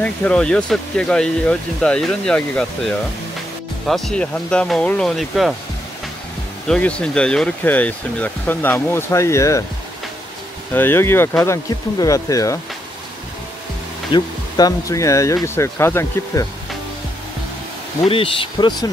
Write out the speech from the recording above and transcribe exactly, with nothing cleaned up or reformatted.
형태로 여섯 개가 이어진다, 이런 이야기 같아요. 다시 한 담 올라오니까 여기서 이제 이렇게 있습니다. 큰 나무 사이에 여기가 가장 깊은 것 같아요. 육 담 중에 여기서 가장 깊어요. 물이 시퍼렇습니다.